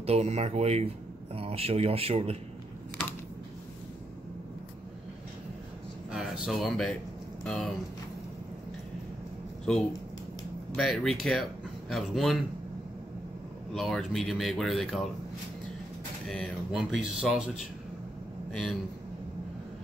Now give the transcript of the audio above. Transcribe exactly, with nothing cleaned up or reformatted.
Throw it in the microwave. I'll show y'all shortly. All right, so I'm back. Um, so back to recap. That was one large, medium egg, whatever they call it, and one piece of sausage, and